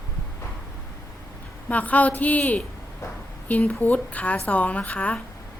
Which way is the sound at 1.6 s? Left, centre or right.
Centre.